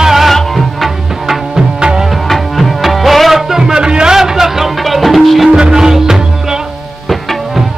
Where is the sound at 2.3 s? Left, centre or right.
Centre.